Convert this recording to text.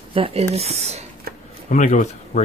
That is... I'm going to go with